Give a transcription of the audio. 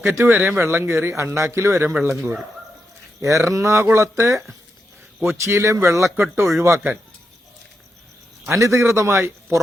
Pocket വരെയും വെള്ളം കയറി, അണ്ണാക്കിൽ വരെയും വെള്ളം കയറി. എറണാകുളത്തെ കൊച്ചിയിലെയും വെള്ളക്കെട്ട് ഒഴിവാക്കാൻ അനധികൃതമായി.